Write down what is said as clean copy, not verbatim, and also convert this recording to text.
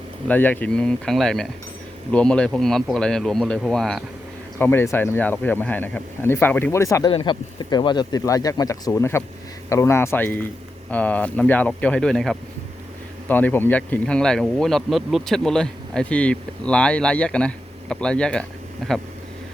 และแยกหินครั้งแรกเนี่ย รวมหมดเลยพวกน็อตพวกอะไรเนี่ยรวมหมดเลยเพราะว่าเขาไม่ได้ใส่น้ำยาล็อกเกลียวมาให้นะครับ อันนี้ฝากไปถึงบริษัทได้เลยนะครับ ถ้าเกิดว่าจะติดลายแยกมาจากศูนย์นะครับ กรุณาใส่ น้ำยาล็อกเกลียวให้ด้วยนะครับ ตอนนี้ผมยักหินครั้งแรกเนี่ยโอ้ยน็อตหลุดเช็ดหมดเลยไอ้ที่ลายแยกอะนะกับลายแยกอะนะครับ